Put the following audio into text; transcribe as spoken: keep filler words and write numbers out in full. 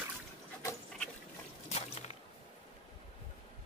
(no speech)